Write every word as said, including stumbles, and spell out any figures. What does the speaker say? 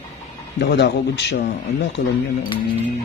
Dako-dako gud siya. Ano, kalam niya na. Mm.